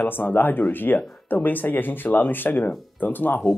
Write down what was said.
Relacionada à radiologia, também segue a gente lá no Instagram, tanto no